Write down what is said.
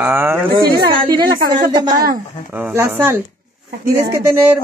Tiene la cabeza tapada. La sal. Tienes que tener.